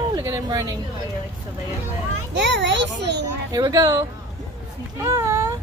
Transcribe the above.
Look at him running. They're racing. Here we go. Ah.